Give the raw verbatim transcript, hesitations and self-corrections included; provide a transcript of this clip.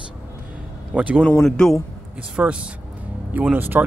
What you're gonna wanna do is first, you wanna start.